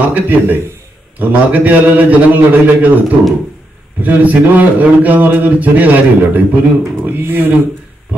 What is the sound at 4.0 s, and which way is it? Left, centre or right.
A man's voice, right.